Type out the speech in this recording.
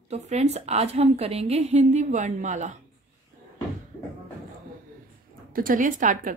तो फ्रेंड्स, आज हम करेंगे हिंदी वर्णमाला। तो चलिए स्टार्ट करते।